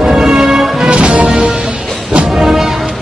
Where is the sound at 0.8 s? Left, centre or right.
Right.